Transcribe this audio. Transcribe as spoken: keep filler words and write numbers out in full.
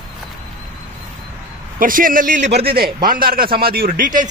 ಪರ್ಷಿಯನ್ನಲ್ಲಿ ಇಲ್ಲಿ ಬರ್ದಿದೆ ಬಾಣದಾರ್ಗಳ ಸಮಾಧಿ. ಇವರು ಡೀಟೇಲ್ಸ್.